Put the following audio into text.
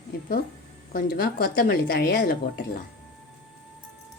இப்போது கொஞ்சமாக கொத்தமல்லி தழையை அதில் போட்டுடலாம்.